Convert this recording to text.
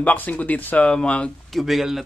Unboxing ko dito sa mga cubicle na.